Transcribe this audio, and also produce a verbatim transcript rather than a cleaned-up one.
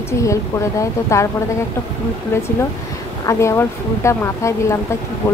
কিছু হেল্প করে দেয়। তো তারপরে দেখো একটা ফুল ফুলেছিল, আমি আবার ফুলটা মাথায় দিলাম। তা কি বলবো।